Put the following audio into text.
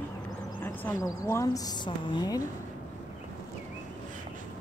That's on the one side.